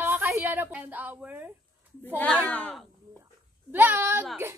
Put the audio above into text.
Nakakahiya na po. And our fourth vlog.